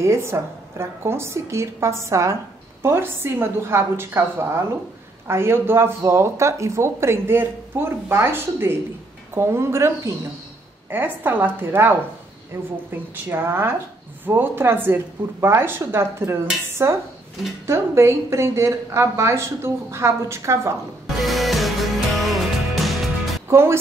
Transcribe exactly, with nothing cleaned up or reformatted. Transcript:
Para conseguir passar por cima do rabo de cavalo. Aí eu dou a volta e vou prender por baixo dele, com um grampinho. Esta lateral eu vou pentear, vou trazer por baixo da trança e também prender abaixo do rabo de cavalo. Com o